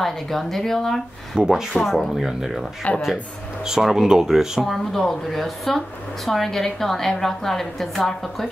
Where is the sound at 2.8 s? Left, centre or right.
Left.